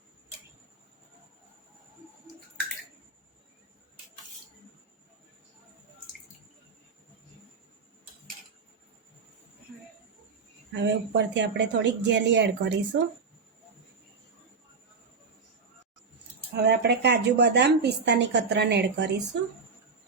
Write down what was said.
હવે ઉપરથી આપણે થોડીક જેલી એડ કરીશું. હવે આપણે કાજુ, બદામ, પિસ્તાની કતરણ એડ કરીશું.